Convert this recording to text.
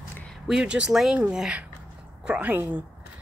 We were just laying there crying.